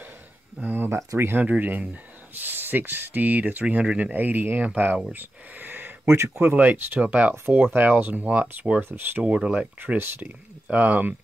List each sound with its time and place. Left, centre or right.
0.6 s speech: right
1.3 s speech: right
6.5 s speech: right
9.2 s speech: centre